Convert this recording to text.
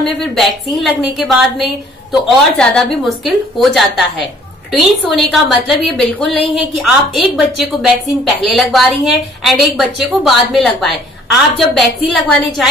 में फिर वैक्सीन लगने के बाद में तो और ज्यादा भी मुश्किल हो जाता है। ट्विंस होने का मतलब ये बिल्कुल नहीं है कि आप एक बच्चे को वैक्सीन पहले लगवा रही हैं एंड एक बच्चे को बाद में लगवाएं। आप जब वैक्सीन लगवाने जाएं।